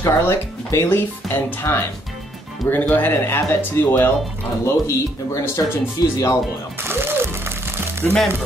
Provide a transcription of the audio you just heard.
Garlic, bay leaf, and thyme. We're going to go ahead and add that to the oil on low heat, and we're going to start to infuse the olive oil. Remember,